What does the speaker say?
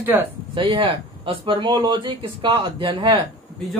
सही है। स्पर्मोलॉजी किसका अध्ययन है?